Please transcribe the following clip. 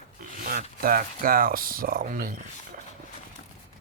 มาตรา921